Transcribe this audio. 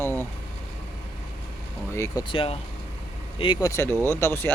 Oh. Oh, ikot siya. Ikot siya doon tapos.